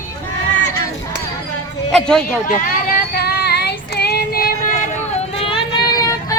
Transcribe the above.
એ જોઈ જાવ જો. થાય છે ને મારું મન.